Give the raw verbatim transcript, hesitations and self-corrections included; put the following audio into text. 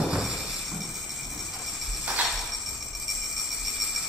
(no speech)